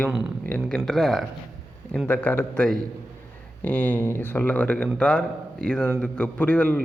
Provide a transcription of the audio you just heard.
என்கின்ற இந்த கருத்தை சொல்ல வருகின்றார். இதற்கு புரிதல்.